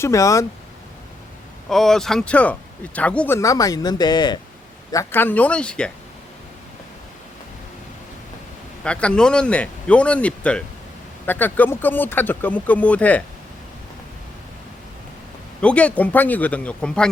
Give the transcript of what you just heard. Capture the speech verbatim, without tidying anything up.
보시면 어, 상처, 자국은 남아 있는데 약간 요런 식의, 약간 요런 내, 요런 잎들 약간 거뭇거뭇하죠. 거뭇거뭇해. 요게 곰팡이거든요. 곰팡이.